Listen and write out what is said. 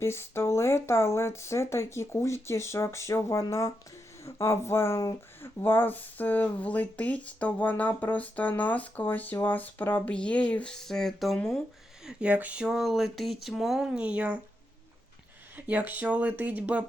Пістолет, але це такі кульки, що якщо вона в вас влетить, то вона просто насквозь вас проб'є і все. Тому, якщо летить молния, якщо летить.